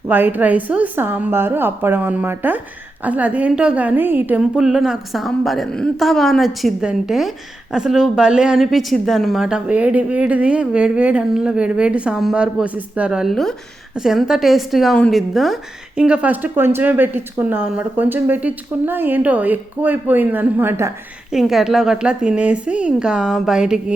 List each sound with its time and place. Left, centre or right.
0.1 s a woman's voice: centre